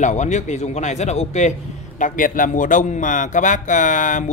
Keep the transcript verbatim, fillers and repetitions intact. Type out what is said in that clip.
Lẩu ăn nước thì dùng con này rất là ok. Đặc biệt là mùa đông mà các bác à, muốn.